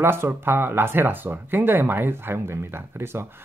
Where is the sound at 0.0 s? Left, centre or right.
Right.